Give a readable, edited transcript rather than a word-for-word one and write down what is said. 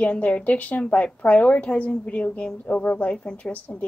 Their addiction by prioritizing video games over life interests and